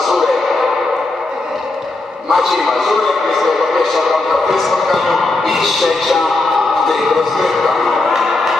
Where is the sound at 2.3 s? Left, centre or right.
Centre.